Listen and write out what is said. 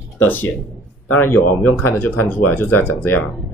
的弦？当然有啊，我们用看的就看出来，就是在长这样啊。